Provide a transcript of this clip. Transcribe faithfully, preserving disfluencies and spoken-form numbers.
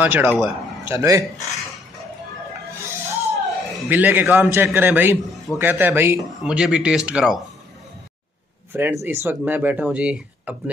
चढ़ा हुआ है। चलो बिल्ले के काम चेक करें भाई, वो कहता है भाई मुझे भी टेस्ट कराओ। फ्रेंड्स, इस वक्त मैं बैठा हूँ जी अपने।